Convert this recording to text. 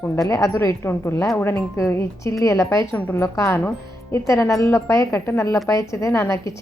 ಉಂಡಲೆ ಅದುರು ಇಟ್ಟುಂಟುಲ್ಲ. ಉಡ ನಿಂಕ್ ಈ ಚಿಲ್ಲಿ ಎಲ್ಲ ಪೈಚುಂಟುಲ್ಲ ಕಾನು. ಈ ಥರ ನಲ್ಲ ಪಯಕಟ್ಟು ನಲ್ಲ ಪಯಚದೆ ನಾನು.